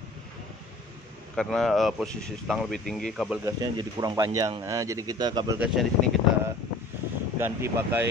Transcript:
Karena posisi stang lebih tinggi, kabel gasnya jadi kurang panjang. Nah, jadi kita kabel gasnya di sini kita ganti pakai